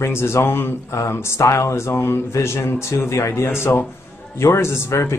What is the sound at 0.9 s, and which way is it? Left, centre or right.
A man's voice, left.